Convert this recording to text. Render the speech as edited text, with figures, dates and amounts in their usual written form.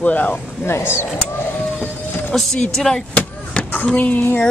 Split out. Nice. Let's see, did I clean here?